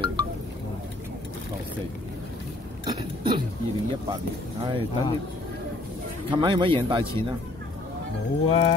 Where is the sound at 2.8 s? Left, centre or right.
Centre.